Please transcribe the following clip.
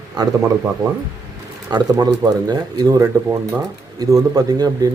அடுத்த மாடல் பார்க்கலாம். அடுத்த மாடல் பாருங்கள். இதுவும் 2 பவுன் தான். இது வந்து பார்த்திங்க அப்படின்னா.